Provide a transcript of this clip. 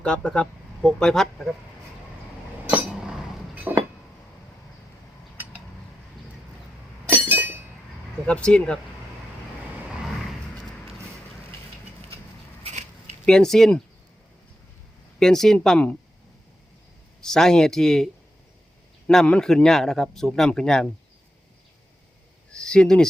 กลับนะครับหกใบพัดนะครับ นี่ครับซีลครับ เปลี่ยนซีล เปลี่ยนซีลปั๊ม สาเหตุที่น้ำมันขึ้นยากนะครับ สูบน้ำขึ้นยาก ซีลตัวนี้